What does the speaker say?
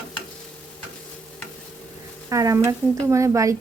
আর আমরা কিন্তু মানে বাড়িতে।